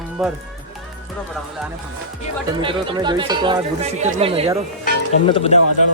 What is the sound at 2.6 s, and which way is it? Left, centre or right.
Speech, centre.